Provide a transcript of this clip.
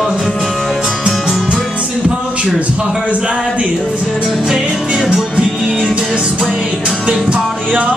Pricks and punctures are his ideas, and I think it would be this way. They party all.